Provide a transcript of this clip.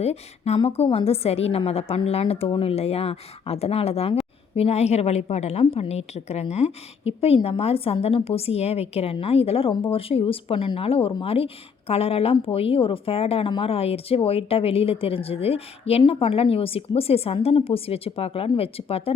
நமக்கும் வந்து சரி நம்ம அதை பண்ணலான்னு தோணும் இல்லையா? அதனால தாங்க விநாயகர் வழிபாடெல்லாம் பண்ணிகிட்ருக்குறேங்க. இப்போ இந்த மாதிரி சந்தனம் பூசி ஏன் வைக்கிறேன்னா, இதெல்லாம் ரொம்ப வருஷம் யூஸ் பண்ணனால ஒரு மாதிரி கலரெல்லாம் போய் ஒரு ஃபேடான மாதிரி ஆயிடுச்சு, ஒயிட்டாக வெளியில் தெரிஞ்சுது. என்ன பண்ணலான்னு யோசிக்கும்போது சரி சந்தனம் பூசி வச்சு பார்க்கலான்னு வச்சு பார்த்தா.